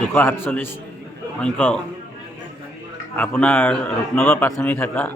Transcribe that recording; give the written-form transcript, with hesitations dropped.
247 সংখ্যক আপোনাৰ ৰূপনগৰ প্ৰাথমিক শাখা।